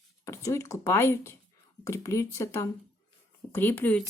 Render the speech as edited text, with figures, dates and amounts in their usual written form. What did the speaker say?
Працюють, копають, укріплюються там, укріплюються.